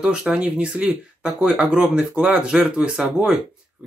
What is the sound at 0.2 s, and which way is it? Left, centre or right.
Speech, centre.